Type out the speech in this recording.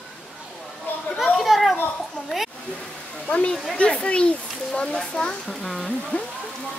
Di ba kita ra mo, mami? Mommy, deep freeze, Mommy sa.